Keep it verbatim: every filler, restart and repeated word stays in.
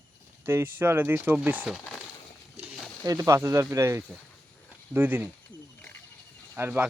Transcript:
তেইশশো আর এদিকে চব্বিশশো, এই তো পাঁচ হাজার প্রায় হয়েছে দুই দিনই। আর বাকি।